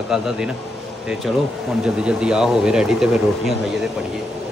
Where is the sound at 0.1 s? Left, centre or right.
Centre.